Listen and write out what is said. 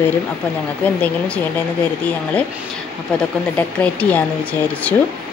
വരും. അപ്പോൾ ഞങ്ങൾക്ക് എന്തെങ്കിലും ചെയ്യേണ്ടതെന്ന് കരുതി ഞങ്ങൾ അപ്പോൾ അതൊക്കെ ഒന്ന് ഡെക്കറേറ്റ് ചെയ്യാമെന്ന് വിചാരിച്ചു.